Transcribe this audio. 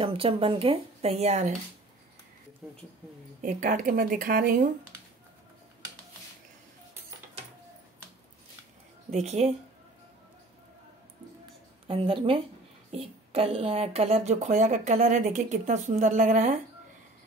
चमचम बन के तैयार है। ये काट के मैं दिखा रही हूँ। देखिए अंदर में ये कलर जो खोया का कलर है, देखिए कितना सुंदर लग रहा है।